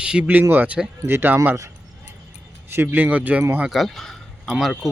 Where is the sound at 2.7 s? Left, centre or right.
Right.